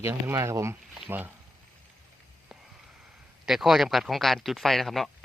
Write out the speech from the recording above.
ยังขึ้นมาครับผมมา แต่ข้อจำกัดของการจุดไฟนะครับเนาะ